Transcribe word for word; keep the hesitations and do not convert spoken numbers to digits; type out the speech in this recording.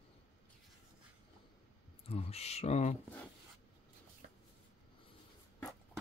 Așa.